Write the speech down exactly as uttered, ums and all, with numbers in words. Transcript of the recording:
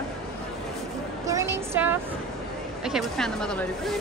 Grooming stuff. Okay, we found the mother load of grooming.